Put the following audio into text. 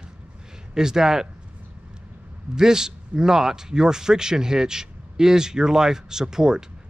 Is that this knot, your friction hitch, is your life support.